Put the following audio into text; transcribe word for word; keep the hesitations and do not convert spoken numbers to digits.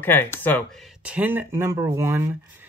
Okay, so tin number one.